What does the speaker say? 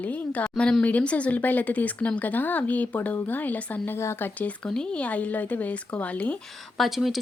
ఇంకా మనం medium size ఉల్లిపాయలు అయితే తీసుకున్నాం కదా, అవి పొడవుగా ఇలా సన్నగా కట్ చేసుకొని ఆయిల్లో అయితే వేసుకోవాలి. పచ్చిమిర్చి.